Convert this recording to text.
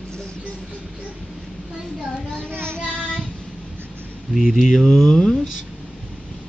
Videos.